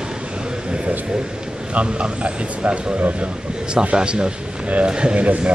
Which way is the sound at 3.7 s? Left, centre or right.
Right.